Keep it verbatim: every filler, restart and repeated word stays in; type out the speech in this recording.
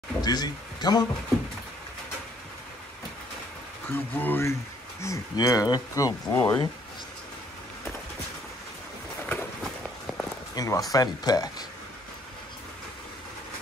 Dizzy, come on. Good boy. Yeah, good boy. Into my fanny pack.